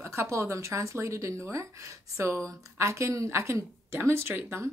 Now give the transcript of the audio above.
A couple of them translated in Nuer, so I can demonstrate them.